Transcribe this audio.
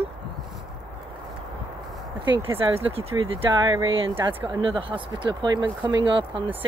I think because I was looking through the diary and Dad's got another hospital appointment coming up on the